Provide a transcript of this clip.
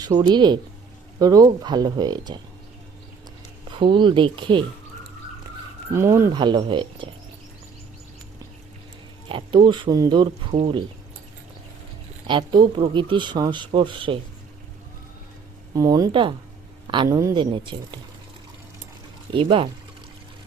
শরীরের রোগ ভালো হয়ে যায়। ফুল দেখে মন ভালো হয়ে যায়। এত সুন্দর ফুল, এত প্রকৃতির সংস্পর্শে মনটা আনন্দে নেচে ওঠে। এবার।